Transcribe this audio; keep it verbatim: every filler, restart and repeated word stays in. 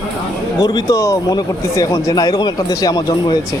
গর্বিত মনে করতেছি এখন যে না, এরকম একটা দেশে আমার জন্ম হয়েছে।